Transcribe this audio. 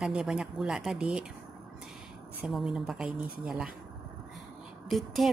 Kan dia banyak gula tadi, saya mau minum pakai ini sajalah.